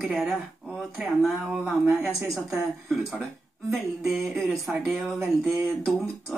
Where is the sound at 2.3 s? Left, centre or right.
Centre.